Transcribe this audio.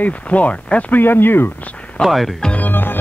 Dave Clark, SBN News. Friday.